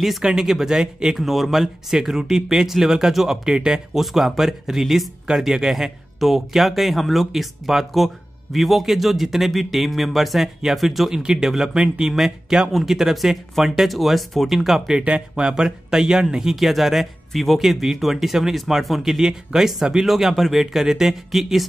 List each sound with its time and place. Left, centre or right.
0.2 s speech: centre
1.1 s speech: centre
4.0 s speech: centre
11.1 s speech: centre
14.6 s speech: centre
15.0 s speech: right
15.4 s speech: centre